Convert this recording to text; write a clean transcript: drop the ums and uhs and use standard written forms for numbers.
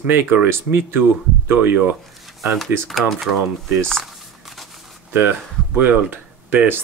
Maker is Mitutoyo, and this come from the world best